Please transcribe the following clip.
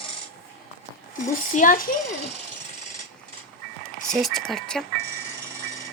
Bu siyah şey mi? Ses çıkartacağım.